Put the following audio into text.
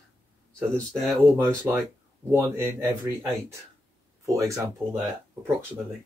So they're almost like 1 in every 8, for example, there, approximately.